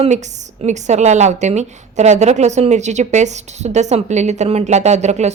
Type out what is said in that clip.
मिक्सरला लावते मी. तर अद्रक लसूण मिरचीची पेस्टसुद्धा संपलेली, तर म्हटलं आता अद्रक लसूण.